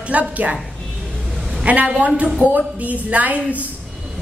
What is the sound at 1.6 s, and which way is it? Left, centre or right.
A woman's voice, right.